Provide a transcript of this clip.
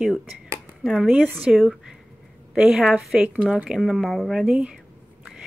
Cute. Now these two, they have fake milk in them already.